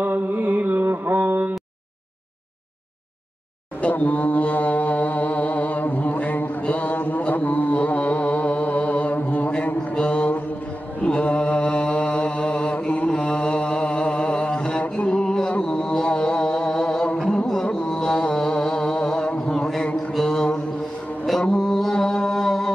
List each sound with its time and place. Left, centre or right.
0.0 s mantra: right
3.8 s mantra: left
15.5 s music: centre
18.2 s a sound: centre
19.8 s mantra: centre